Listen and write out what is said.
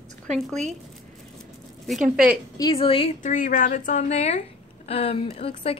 It's crinkly. We can fit easily 3 rabbits on there. It looks like